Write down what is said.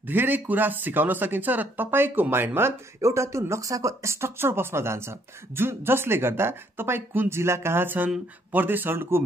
धेरै कुरा सिकाउन सकिन्छ र तपाईको माइन्डमा एउटा त्यो नक्साको स्ट्रक्चर बस्न जान्छ, जसले गर्दा तपाई कुन जिल्ला कहाँ छन्, प्रदेशहरूको।